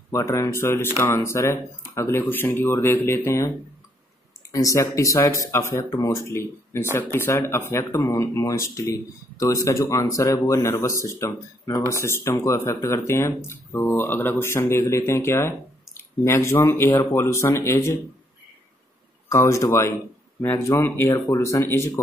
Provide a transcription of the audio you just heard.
Water and soil इसका answer है। अगले क्वेश्चन की ओर देख लेते हैं। Insecticides affect mostly, insecticide affect mostly, तो इसका जो आंसर है वो है nervous system, nervous system को अफेक्ट करते हैं। तो अगला क्वेश्चन देख लेते हैं क्या है। Maximum air pollution is caused by, maximum air pollution is